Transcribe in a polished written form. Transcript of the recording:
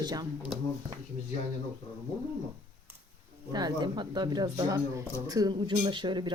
O zaman ikimiz yan yana oturalım, olur mu? Deldim. Hatta biraz daha tığın ucunda şöyle biraz.